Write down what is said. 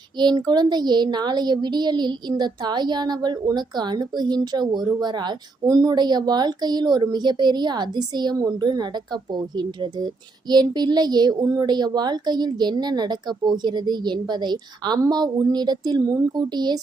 என் குழந்தையே, நாளைய விடியலில் இந்த தாயானவள் உனக்கு அனுப்புகின்ற ஒருவரால் உன்னுடைய வாழ்க்கையில் ஒரு மிகப்பெரிய அதிசயம் ஒன்று நடக்கப் போகின்றது. என் பிள்ளையே, உன்னுடைய வாழ்க்கையில் என்ன நடக்கப் போகிறது என்பதை அம்மா உன்னிடத்தில் முன்கூட்டியே.